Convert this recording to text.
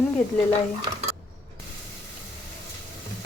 घेतलेलं आहे.